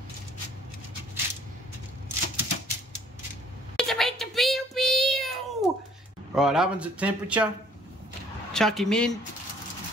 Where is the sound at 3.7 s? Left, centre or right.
Centre.